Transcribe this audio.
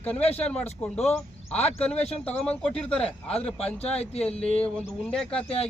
Convention ಮಾಡಿಸ್ಕೊಂಡು ಆ convention ತಗೊಂಬಂದು ಕೊಟ್ಟಿರ್ತಾರೆ. ಆದ್ರೆ ಪಂಚಾಯತಿಯಲ್ಲಿ ಒಂದು ಉಂಡೆ ಖಾತೆ.